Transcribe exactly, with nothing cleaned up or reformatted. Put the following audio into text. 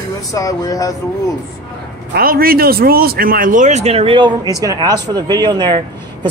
You inside where it has the rules. I'll read those rules, and my lawyer's gonna read over them. He's gonna ask for the video in there.